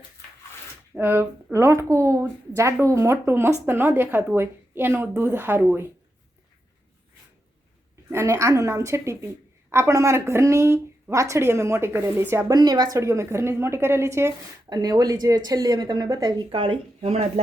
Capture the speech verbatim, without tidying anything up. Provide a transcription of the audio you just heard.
લોટકું જાડું મોટું મસ્ત ન દેખાતું હોય એનું દૂધ સારું હોય. અને આનું નામ છે ટીપી. આ પણ અમારા ઘરની વાછડી અમે મોટી કરેલી છે. આ બંને વાછડીઓ અમે ઘરની જ મોટી કરેલી છે. અને ઓલી જે છેલ્લી અમે તમને બતાવી કાળી, હમણાં જ.